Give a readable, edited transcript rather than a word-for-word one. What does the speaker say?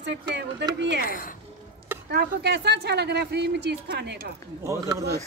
सकते हैं, उधर भी है। तो आपको कैसा अच्छा लग रहा है फ्री में चीज़ खाने का? बहुत ज़बरदस्त।